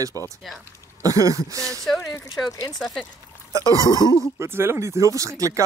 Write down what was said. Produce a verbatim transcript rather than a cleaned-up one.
IJsbad. Ja. Ik vind het zo nu ik er zo ook in sta. Vind... Oh, het is helemaal niet heel verschrikkelijk koud.